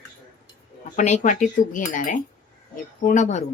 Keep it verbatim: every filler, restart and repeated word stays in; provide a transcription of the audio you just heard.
आपण एक वाटी तूप घेणार आहे, हे पूर्ण भरून.